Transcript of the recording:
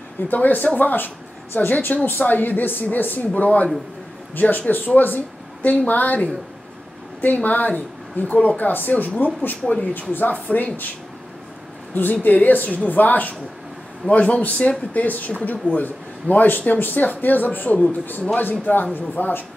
Então esse é o Vasco. Se a gente não sair desse imbróglio de as pessoas teimarem em colocar seus grupos políticos à frente dos interesses do Vasco, nós vamos sempre ter esse tipo de coisa. Nós temos certeza absoluta que se nós entrarmos no Vasco,